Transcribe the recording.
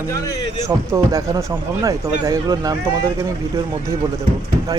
সব তো দেখানো সম্ভব নয়, তবে জায়গাগুলোর নাম তোমাদেরকে আমি ভিডিওর মধ্যেই বলে দেবো।